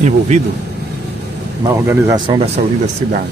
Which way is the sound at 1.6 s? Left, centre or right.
Centre.